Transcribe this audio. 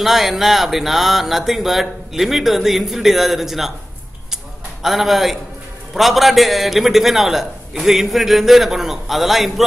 என்ன அப்படின்னா nothing but limit வந்து இன்ஃபினிட்டி ஏதாவது இருந்துச்சுன்னா அதை நம்ம ப்ராப்பராக லிமிட் டிஃபைன் ஆகல, இது இன்ஃபினிட்டிலேருந்து என்ன பண்ணணும், அதெல்லாம் இம்ப்ரூவ்.